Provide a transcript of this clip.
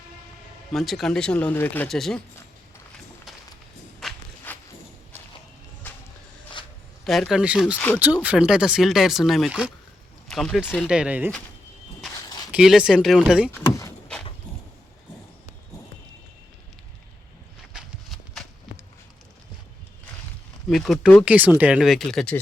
మంచి కండిషన్లో ఉంది వెహికల్ వచ్చేసి. టైర్ కండిషన్ చూసుకోవచ్చు. ఫ్రంట్ అయితే సీల్ టైర్స్ ఉన్నాయి మీకు. Complete seal tyre ఇది. కీలెస్ ఎంట్రీ ఉంటుంది. మీకు 2 కీస్ ఉంటాయండి వెహికల్కి వచ్చేసి.